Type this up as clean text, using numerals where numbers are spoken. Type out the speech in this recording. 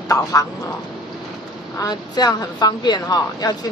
导航哦，啊，这样很方便哈，要去。